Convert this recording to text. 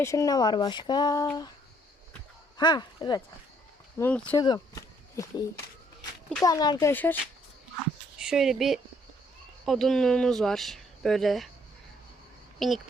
Şimdi ne var başka? Ha evet. Unutuyordum. Bir tane arkadaşlar şöyle bir odunluğumuz var. Böyle minik.